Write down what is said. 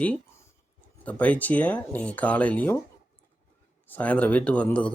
இந்த பயிற்சியை நீங்கள் காலையிலையும் சாயந்தரம் வீட்டுக்கு வந்ததுக்கு.